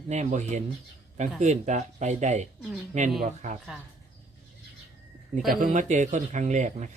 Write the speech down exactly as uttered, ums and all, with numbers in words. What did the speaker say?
แนมบ่เห็นกลางคืนจะไปได้ อืม แม่นบ่ครับ ค่ะ นี่ก็เพิ่งมาเจอคนครั้งแรกนะ